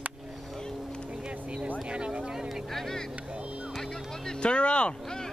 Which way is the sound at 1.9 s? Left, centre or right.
Right.